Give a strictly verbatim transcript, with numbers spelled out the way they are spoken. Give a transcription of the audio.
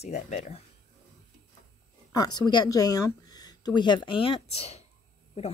See that better. All right, so we got Jam. Do we have Ant? We don't.